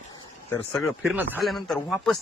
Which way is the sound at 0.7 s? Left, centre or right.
Centre.